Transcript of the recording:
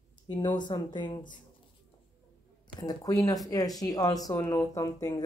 He knows some things. And the Queen of Air, she also knows some things.